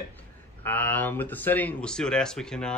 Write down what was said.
With the setting, we'll see what else we can